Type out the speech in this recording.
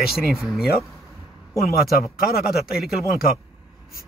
20%، والما تبقى راه غتعطي لك البنكه.